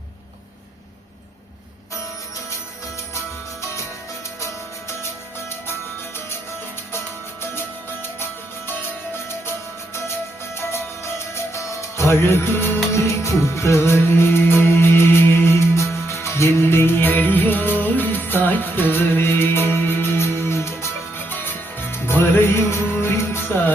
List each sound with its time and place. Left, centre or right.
10.6 s music: left
12.2 s music: left
21.2 s music: left